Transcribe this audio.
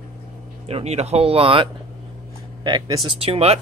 You don't need a whole lot. In fact, this is too much.